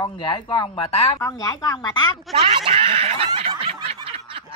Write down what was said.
Con rể của ông bà Tám. Con rể của ông bà Tám.